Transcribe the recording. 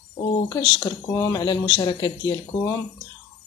وكنشكركم على المشاركات ديالكم.